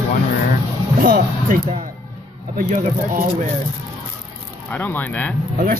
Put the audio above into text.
One rare. Oh, take that. I bet you're gonna put all rares. I don't mind that. I got